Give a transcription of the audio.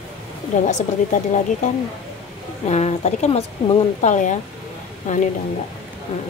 Udah nggak seperti tadi lagi kan. Nah, tadi kan masih mengental ya. Nah, ini udah nggak. Nah,